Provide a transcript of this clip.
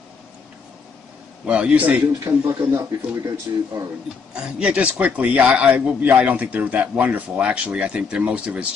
Well, you see. Do you want to come back on that before we go to Arwen? Yeah, just quickly. Yeah, I don't think they're that wonderful. Actually, I think they're most of it's